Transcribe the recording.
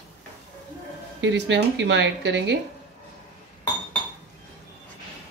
फिर इसमें हम कीमा ऐड करेंगे।